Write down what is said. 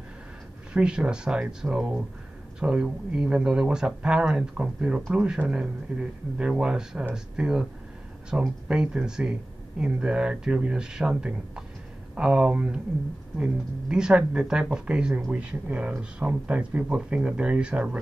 Fistula site. So even though there was apparent complete occlusion, and there was still some patency in the arteriovenous shunting. And these are the type of cases in which sometimes people think that there is a